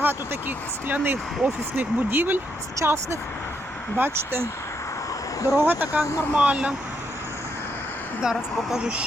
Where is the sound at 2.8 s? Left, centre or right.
Right.